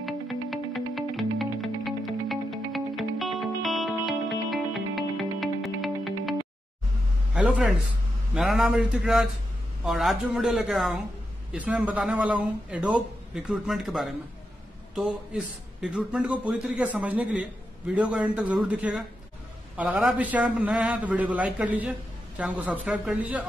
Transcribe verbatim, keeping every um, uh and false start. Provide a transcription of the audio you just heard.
Hello friends, मेरा नाम है ऋतिक राज और आज जो वीडियो लेकर आया हूँ इसमें मैं बताने वाला हूँ एडोब रिक्रूटमेंट के बारे में। तो इस रिक्रूटमेंट को पूरी तरीके से समझने के लिए वीडियो को एंड तक जरूर देखिएगा और अगर आप इस चैनल पर नए हैं तो वीडियो को लाइक कर लीजिए, चैनल को सब्सक्राइब कर लीजिए।